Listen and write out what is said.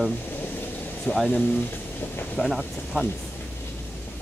zu einer Akzeptanz.